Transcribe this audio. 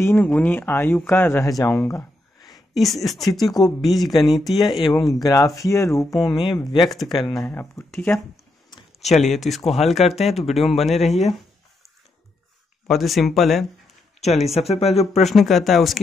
3 गुनी आयु का रह जाऊंगा। इस स्थिति को बीजगणितीय एवं ग्राफीय रूपों में व्यक्त करना है आपको। ठीक है, चलिए तो इसको हल करते हैं, तो वीडियो में बने रहिए, बहुत ही सिंपल है। चलिए सबसे पहले जो प्रश्न कहता है उसके